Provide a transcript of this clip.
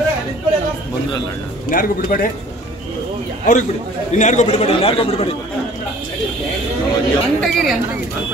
ಇನ್ಯಾರಿಗೂ ಬಿಡಬೇಡಿ, ಅವ್ರಿಗೆ ಬಿಡಿ, ಇನ್ಯಾರಿಗೂ ಬಿಡಬೇಡಿ, ಇನ್ಯಾರಿಗೂ ಬಿಡಬೇಡಿ.